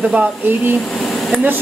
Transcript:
About 80, and this